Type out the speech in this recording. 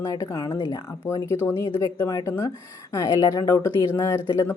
കാണുന്നില്ല. അപ്പോൾ എനിക്ക് തോന്നി ഇത് വ്യക്തമായിട്ടൊന്ന് എല്ലാവരുടെയും ഡൗട്ട് തീരുന്ന തരത്തിലൊന്ന്.